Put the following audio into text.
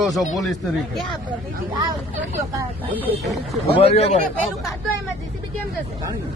છો પોલીસ તરીકે. ક્યાં ઉભા રહ્યો ભાઈ. પેલું કાઢો, એમાં જેસીબી કેમ જશે?